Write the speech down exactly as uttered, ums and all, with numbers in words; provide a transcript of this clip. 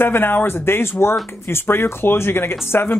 Seven hours, a day's work. If you spray your clothes, you're gonna get seven